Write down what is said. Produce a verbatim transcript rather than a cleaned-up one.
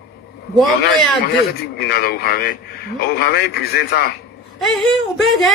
Wọ́n ya de. Mo ti gbìnà lọ òhàmẹ́. Òhàmẹ́ presenter. Ehe, ubege.